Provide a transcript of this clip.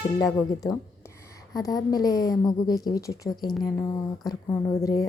ಫಿಲ್ಲಾಗೋಗಿತ್ತು. ಅದಾದಮೇಲೆ ಮಗುಗೆ ಕಿವಿ ಚುಚ್ಚೋಕೆ ಇನ್ನೇನು ಕರ್ಕೊಂಡು ಹೋದ್ರಿ.